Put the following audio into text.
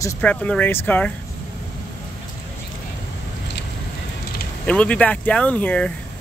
Just prepping the race car. And we'll be back down here.